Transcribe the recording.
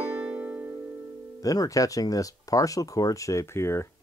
Then we're catching this partial chord shape here.